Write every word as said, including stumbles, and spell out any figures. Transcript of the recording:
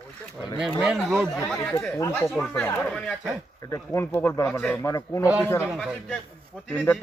Main road যেটা। এটা কোন প্রকল্পের আন্ডারে? এটা কোন প্রকল্পের আন্ডারে, মানে কোন অফিসের টেন্ডার?